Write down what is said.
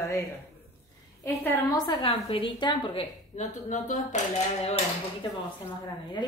Esta hermosa camperita, porque no todo es para la edad de ahora, un poquito para ser más grande. Mirá.